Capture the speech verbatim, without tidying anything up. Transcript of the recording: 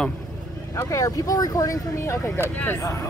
Okay, are people recording for me? Okay, good.